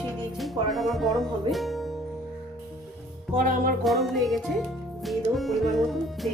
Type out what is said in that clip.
দিয়েছি, কড়াটা আমার গরম হবে। কড়া আমার গরম হয়ে গেছে, দিয়ে দেবো পরিমাণ মতো তেল।